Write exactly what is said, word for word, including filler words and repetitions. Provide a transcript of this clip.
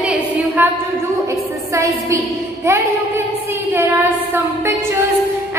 This you have to do exercise B. There you can see there are some pictures.